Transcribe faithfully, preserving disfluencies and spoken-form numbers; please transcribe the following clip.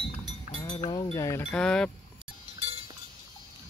ฟ้าร้องใหญ่แล้วครับ